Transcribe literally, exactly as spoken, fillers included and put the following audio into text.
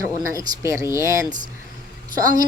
Ng experience. So ang